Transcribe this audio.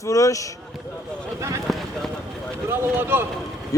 Vuruş.